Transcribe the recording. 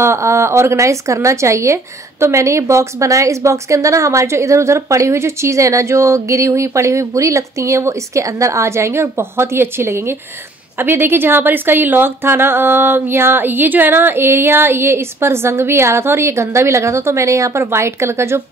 Organise करना चाहिए। तो मैंने ये बॉक्स बनाया। इस बॉक्स के अंदर ना हमारे जो इधर उधर पड़ी हुई जो चीज़ें हैं ना, जो गिरी हुई पड़ी हुई बुरी लगती हैं, वो इसके अंदर आ जाएंगी और बहुत ही अच्छी लगेंगी। अब ये देखिए जहाँ पर इसका ये लॉक था ना, यहाँ ये जो है ना एरिया, ये इस पर जंग भी आ रहा था और ये गंदा भी लग रहा था। तो मैंने यहाँ पर वाइट कलर का जो